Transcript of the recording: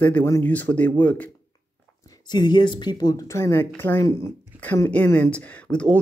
That they want to use for their work. See, here's people trying to climb, come in and with all.